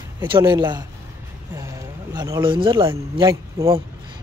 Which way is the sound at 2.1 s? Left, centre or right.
Centre.